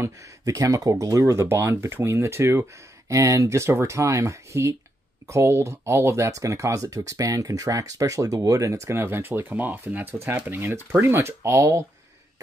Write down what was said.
The chemical glue or the bond between the two. And just over time, heat, cold, all of that's going to cause it to expand, contract, especially the wood, and it's going to eventually come off. And that's what's happening. And it's pretty much all